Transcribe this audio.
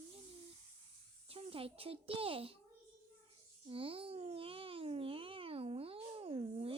참 잘 추지?